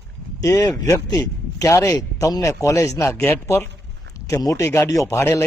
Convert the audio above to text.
એ વ્યક્તિ ક્યારેય તમને કોલેજના ગેટ પર કે મોટી ગાડીઓ ભાડે લઈ.